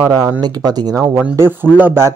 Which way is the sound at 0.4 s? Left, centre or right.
Right.